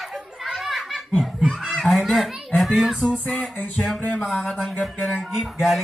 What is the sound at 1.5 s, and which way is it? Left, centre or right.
A child's voice, centre.